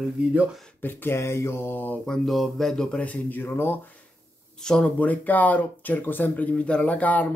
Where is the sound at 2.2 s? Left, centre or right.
Centre.